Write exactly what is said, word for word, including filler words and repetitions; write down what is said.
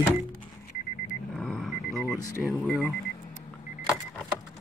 Uh, lower the steering wheel.